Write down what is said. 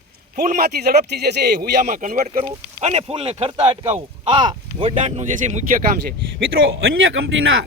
ફૂલમાંથી ઝડપથી જે છે એ હુયામાં કન્વર્ટ કરવું અને ફૂલને ખરતા અટકાવવું, આ વરદાંતનું જે છે મુખ્ય કામ છે. મિત્રો, અન્ય કંપનીના